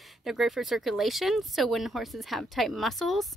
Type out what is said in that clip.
They're great for circulation, so when horses have tight muscles.